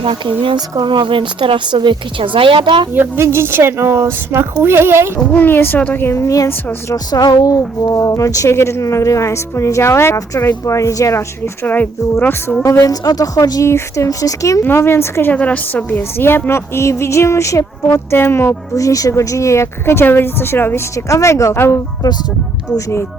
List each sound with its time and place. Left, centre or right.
0.1 s speech: right
2.9 s speech: right
5.3 s a woman's voice: left
6.9 s a woman's voice: left
11.6 s a woman's voice: left
12.6 s a woman's voice: left
13.7 s a woman's voice: left
14.6 s a woman's voice: left
15.3 s a woman's voice: centre; by 17.7 s left
18.1 s a woman's voice: left
20.9 s a woman's voice: left